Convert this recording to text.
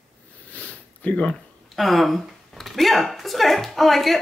Keep going. But yeah, it's okay. I like it.